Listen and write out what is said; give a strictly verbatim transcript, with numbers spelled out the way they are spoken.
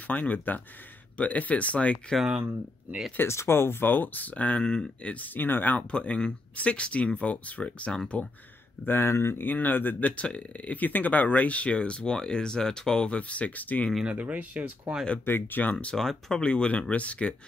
Fine with that. But if it's like, um, if it's twelve volts and it's, you know, outputting sixteen volts, for example, then, you know, the, the t if you think about ratios, what is uh, twelve of sixteen, you know, the ratio is quite a big jump, so I probably wouldn't risk it.